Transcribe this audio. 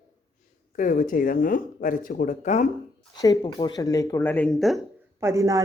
Cave ചെയ്തങ്ങ് വരച്ചു കൊടുക്കാം. Shape പോർഷനിലേക്കുള്ള length 14.